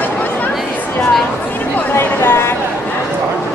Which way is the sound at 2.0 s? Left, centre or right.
Left.